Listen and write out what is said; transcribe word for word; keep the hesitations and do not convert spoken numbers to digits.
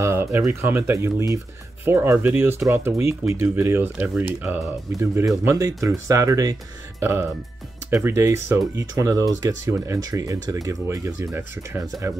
Uh, every comment that you leave for our videos throughout the week. We do videos every uh, we do videos Monday through Saturday, um, every day. So each one of those gets you an entry into the giveaway, gives you an extra chance at